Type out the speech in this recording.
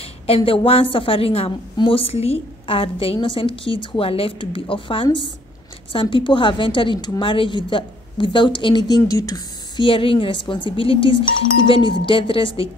And the ones suffering are mostly are the innocent kids who are left to be orphans. Some people have entered into marriage without anything due to fearing responsibilities. Even with death threats, they